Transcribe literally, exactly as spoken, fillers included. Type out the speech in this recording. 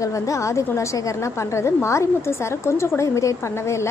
வந்து ஆதி குணசேகரனா பண்ணுறது மாரிமுத்து சாரை கொஞ்சம் கூட இமிடேட் பண்ணவே இல்லை.